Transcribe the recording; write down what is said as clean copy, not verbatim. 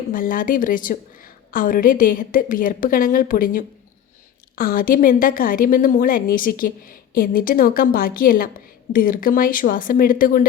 വല്ലാതെ വിറച്ചു. അവരുടെ ദേഹത്ത് വിയർപ്പ് കണങ്ങൾ പൊടിഞ്ഞു. ആദ്യം എന്താ കാര്യമെന്ന് മോൾ അന്വേഷിക്ക്, എന്നിട്ട് നോക്കാം ബാക്കിയെല്ലാം. ദീർഘമായി ശ്വാസം എടുത്തുകൊണ്ട്.